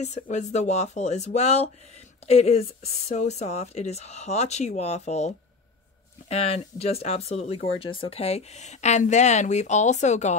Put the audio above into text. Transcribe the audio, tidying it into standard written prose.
Was the waffle as well. It is so soft. It is Hotchie waffle and just absolutely gorgeous, okay? And then we've also got